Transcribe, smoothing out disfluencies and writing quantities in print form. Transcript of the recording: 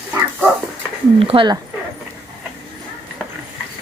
खोला.